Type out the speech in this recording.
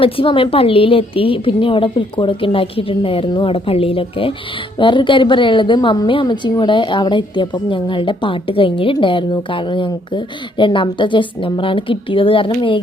അമ്മച്ചിയും അമ്മയും പള്ളിയിലെത്തി. പിന്നെ അവിടെ പുൽക്കൂടൊക്കെ ഉണ്ടാക്കിയിട്ടുണ്ടായിരുന്നു അവിടെ പള്ളിയിലൊക്കെ. വേറൊരു കാര്യം പറയാനുള്ളത്, മമ്മയും അമ്മച്ചിയും കൂടെ അവിടെ എത്തിയപ്പം ഞങ്ങളുടെ പാട്ട് കഴിഞ്ഞിട്ടുണ്ടായിരുന്നു. കാരണം ഞങ്ങൾക്ക് രണ്ടാമത്തെ ചെസ്റ്റ് നമ്പറാണ് കിട്ടിയത്. കാരണം വേഗം.